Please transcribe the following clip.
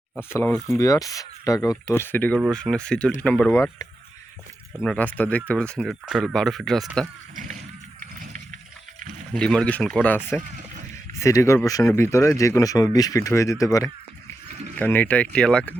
আসসালামু আলাইকুম ভিউয়ার্স, ঢাকা উত্তর সিটি কর্পোরেশনের 46 নম্বর ওয়ার্ড। আপনার রাস্তা দেখতে পাচ্ছেন, টোটাল 12 ফিট রাস্তা ডিমার্কেশন করা আছে। সিটি কর্পোরেশনের ভিতরে যে কোনো সময় 20 ফিট হয়ে যেতে পারে, কারণ এটা একটি এলাকা।